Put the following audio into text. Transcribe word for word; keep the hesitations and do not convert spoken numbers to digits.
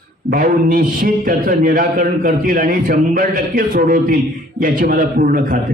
भाऊ निश्चित त्याचं निराकरण करतील आणि शंभर टक्के सोडवतील याची मला पूर्ण खात्री.